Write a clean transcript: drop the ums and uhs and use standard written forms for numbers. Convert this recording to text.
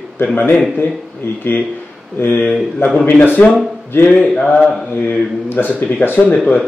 Permanente y que la culminación lleve a la certificación de estos.